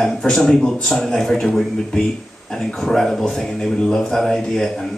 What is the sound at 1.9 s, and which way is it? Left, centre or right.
Speech, centre.